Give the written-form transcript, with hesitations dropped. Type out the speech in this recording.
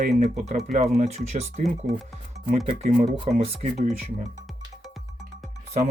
Не потрапляв на цю частинку, ми такими рухами скидуючими. Саме.